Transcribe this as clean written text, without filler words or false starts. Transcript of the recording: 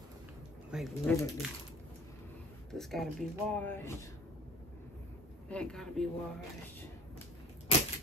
Like literally. This gotta be washed. That gotta be washed.